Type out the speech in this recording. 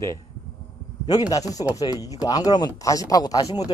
돼. 여긴 낮출 수가 없어요. 이거 안 그러면 다시 파고 다시 묻어야.